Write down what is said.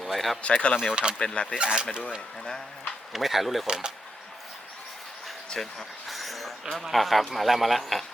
วยครับ ใช้คาราเมลทำเป็นลาเต้อาร์ตมาด้วยนะ ยังไม่ถ่ายรูปเลยผม เชิญครับ อ่าครับ มาแล้วมาแล้วอ่ะ